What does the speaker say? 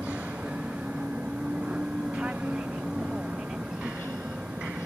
Time remaining 4 minutes.